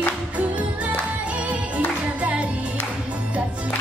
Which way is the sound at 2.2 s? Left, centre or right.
Right.